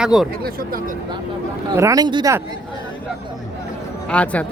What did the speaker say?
আগর running দুই দাঁত। আচ্ছা।